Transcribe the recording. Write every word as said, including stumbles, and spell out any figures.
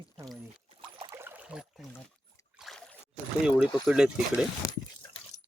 एवढे पकडलेत तिकडे.